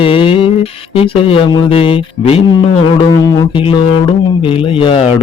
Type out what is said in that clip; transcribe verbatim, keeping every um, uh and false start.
இசையமுதே, விண்ணோடும் முகிலோடும் விளையாடும்.